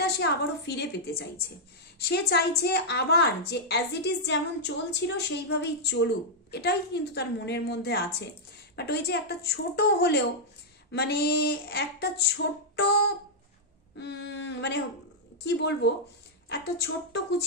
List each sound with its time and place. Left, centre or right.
0.0 s a woman's voice: left
14.0 s a sound: left
15.4 s a woman's voice: left